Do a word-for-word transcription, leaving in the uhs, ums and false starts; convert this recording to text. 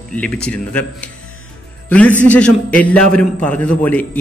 ലഭിച്ചിരുന്നത്. റിലീസിന് ശേഷം എല്ലാവരും പറഞ്ഞതുപോലെ.